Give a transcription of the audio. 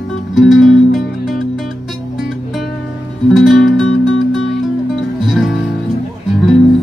(no speech)